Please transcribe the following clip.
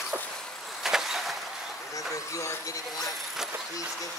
Remember, if you are getting lapped, please give